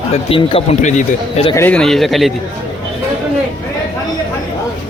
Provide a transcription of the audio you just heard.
तर तीन कापून ठेवले तिथं. याच्या खाली येते ना, याच्या खाली येते.